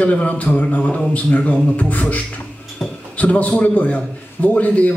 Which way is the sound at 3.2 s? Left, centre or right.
Left.